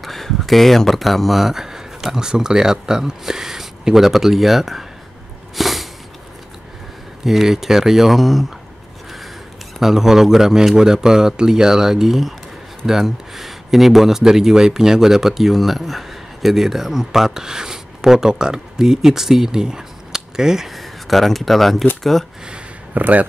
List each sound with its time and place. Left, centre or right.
0.0 s speech: centre
5.6 s a sound: centre
7.2 s a man's voice: centre
9.8 s a man's voice: centre
22.9 s speech: right